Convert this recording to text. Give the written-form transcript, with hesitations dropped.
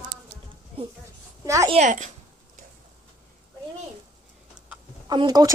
Not yet. What do you mean? I'm gonna go.